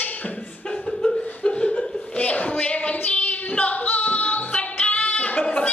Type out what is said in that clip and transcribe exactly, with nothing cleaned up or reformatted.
エフエムジーの大阪。